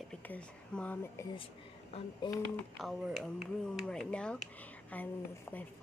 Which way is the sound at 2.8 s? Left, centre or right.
Centre.